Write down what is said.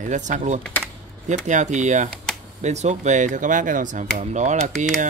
Rất sắc luôn. Tiếp theo thì bên shop về cho các bác cái dòng sản phẩm đó là cái.